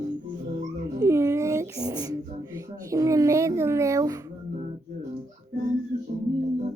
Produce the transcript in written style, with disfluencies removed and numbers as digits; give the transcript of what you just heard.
Next. Şimdi made new.